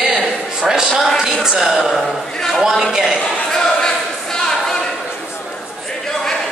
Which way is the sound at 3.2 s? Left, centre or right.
Centre.